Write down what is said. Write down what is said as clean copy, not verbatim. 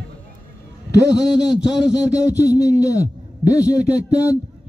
To'yxonadan Chori sarka 300 mingga, 5 erkakdan.